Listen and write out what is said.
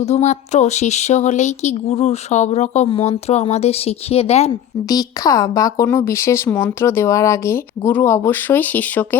শুধুমাত্র শিষ্য হলেই কি গুরু সব রকম মন্ত্র আমাদের শিখিয়ে দেন? দীক্ষা বা কোনো বিশেষ মন্ত্র দেওয়ার আগে গুরু অবশ্যই শিষ্যকে।